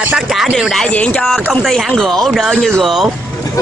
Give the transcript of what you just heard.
Tất cả đều đại diện cho công ty hãng gỗ đơ như gỗ.